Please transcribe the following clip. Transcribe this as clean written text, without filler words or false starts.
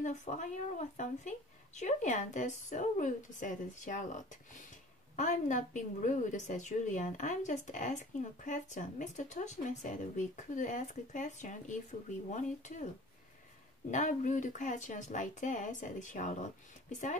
In a fire or something? Julian, that's so rude, said Charlotte. I'm not being rude, said Julian. I'm just asking a question. Mr. Tushman said we could ask a question if we wanted to. Not rude questions like that, said Charlotte. Besides,